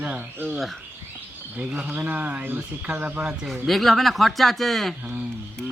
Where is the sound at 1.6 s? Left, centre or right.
Centre.